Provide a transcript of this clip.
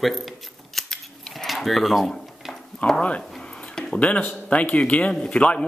Quick. Very put it on. All right. Well, Dennis, thank you again. If you'd like more